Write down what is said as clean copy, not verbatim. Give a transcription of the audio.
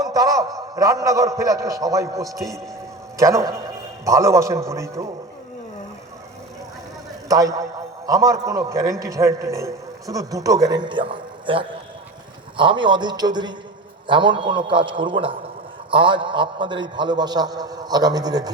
তারা রান্নাঘর ফেলে আজকে সবাই উপস্থিত। কেন? ভালোবাসেন বলেই তো। তাই আমার কোনো গ্যারেন্টি ট্যারেন্টি নেই, শুধু দুটো গ্যারেন্টি আমার। এক, আমি অধীর চৌধুরী এমন কোনো কাজ করব না আজ আপনাদের এই ভালোবাসা আগামী দিনে।